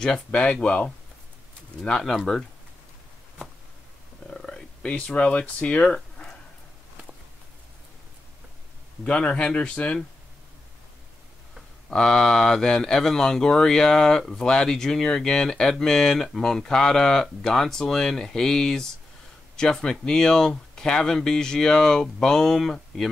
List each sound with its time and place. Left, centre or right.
0.0 s speech: centre
4.3 s a sound: centre
4.9 s speech: left
9.0 s speech: centre
11.9 s speech: centre